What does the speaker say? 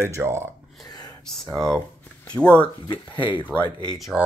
A job. So if you work, you get paid, right? HR.